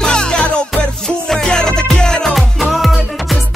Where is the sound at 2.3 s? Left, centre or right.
Centre.